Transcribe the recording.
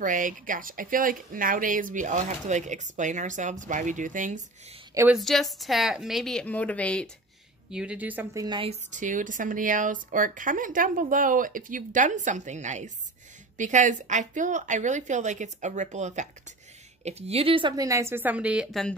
Brag. Gosh, I feel like nowadays we all have to like explain ourselves why we do things. It was just to maybe motivate you to do something nice too to somebody else, or comment down below if you've done something nice, because I really feel like it's a ripple effect. If you do something nice for somebody, then